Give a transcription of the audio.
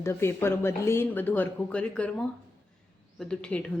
બધા પેપર બદલીને બધું હરખું કર્યું ઘરમાં, બધું ઠેઠ.